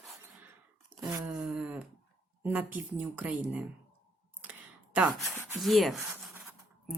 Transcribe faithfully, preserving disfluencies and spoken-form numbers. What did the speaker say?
Е, на півдні України. Так, є.